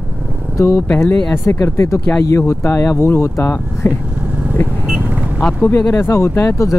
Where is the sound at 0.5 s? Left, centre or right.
Left.